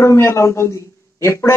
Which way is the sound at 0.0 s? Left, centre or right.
Left.